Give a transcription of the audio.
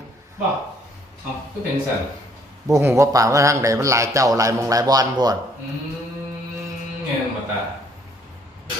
บ่ เอ้า คือเป็นซั่น บ่ฮู้ว่าปลามาทางใด มันหลายเจ้าหลายหม่องหลายบ่อนโพด แม่นบ่ตา โ